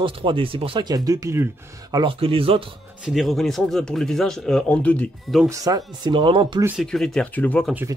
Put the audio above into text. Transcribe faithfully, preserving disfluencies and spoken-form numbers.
trois D. C'est pour ça qu'il y a deux pilules. Alors que les autres, c'est des reconnaissances pour le visage euh, en deux D. Donc ça, c'est normalement plus sécuritaire. Tu le vois quand tu fais